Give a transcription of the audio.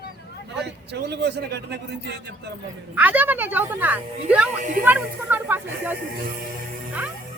మరి చెవులు కోసిన ఘటన గురించి ఏం చెప్తారమ్మా మీరు? అదే మరి నేను చెబుతున్నా, ఇది కూడా ఉంచుకున్నాడు కోసం చేసింది. ఆ?